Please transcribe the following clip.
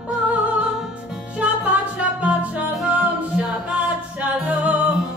Shabbat, Shabbat Shalom, Shabbat Shalom.